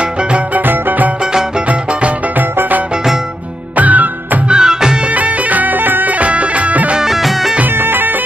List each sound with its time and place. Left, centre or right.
0.6 s music: right
1.7 s music: right
2.3 s music: right
4.5 s music: centre
5.1 s music: right
6.1 s music: right
7.0 s music: centre
7.6 s music: right